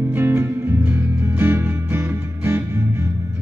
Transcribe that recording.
(no speech)